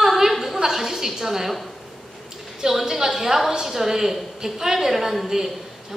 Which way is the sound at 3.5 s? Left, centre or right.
Centre.